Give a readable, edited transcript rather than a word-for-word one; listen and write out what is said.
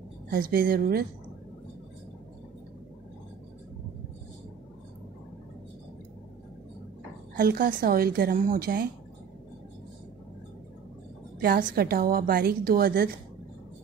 हस्बे ज़रूरत। हल्का सा ऑयल गर्म हो जाए, प्याज कटा हुआ बारीक 2 अदद।